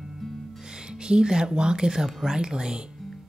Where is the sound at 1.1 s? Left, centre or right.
Right.